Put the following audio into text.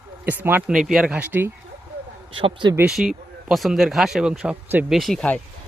Smart Napier ঘাসটি সবচেয়ে বেশি পছন্দের ঘাস এবং সবচেয়ে বেশি খায়।